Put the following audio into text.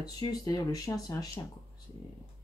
Là-dessus, c'est-à-dire le chien, c'est un chien, quoi.